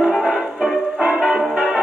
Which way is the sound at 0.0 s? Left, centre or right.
Centre.